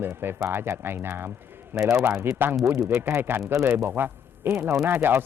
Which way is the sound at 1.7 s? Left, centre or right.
Right.